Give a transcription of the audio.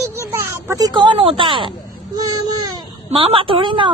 पति कौन होता है? मामा। मामा थोड़ी ना।